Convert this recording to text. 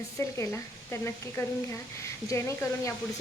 नसेल केला तर नक्की करून घ्या, जेणेकरून यापुढचे.